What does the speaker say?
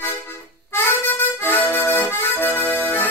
(no speech)